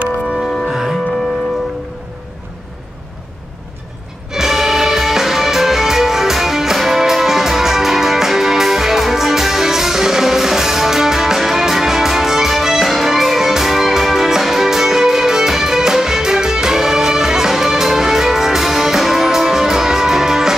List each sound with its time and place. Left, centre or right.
0.4 s music: centre
4.3 s music: centre